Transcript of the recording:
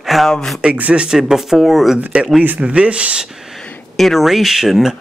have existed before at least this iteration